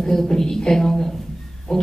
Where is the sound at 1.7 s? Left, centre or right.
Centre.